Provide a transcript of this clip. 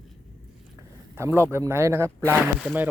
ทำรอบแบบไหนนะครับ ปลามันจะไม่